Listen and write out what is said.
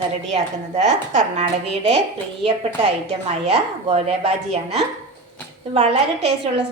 റെഡിയാക്കുന്നത് കർണാടകയുടെ പ്രിയപ്പെട്ട ഐറ്റമായ ഗോലെ ബാജിയാണ്. ഇത് വളരെ ടേസ്റ്റുള്ള.